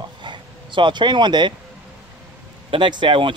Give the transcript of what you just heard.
So I'll train one day. The next day I won't.